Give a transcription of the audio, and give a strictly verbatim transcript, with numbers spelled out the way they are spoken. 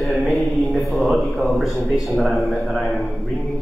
Uh, mainly methodological presentation that I'm, that I'm bringing.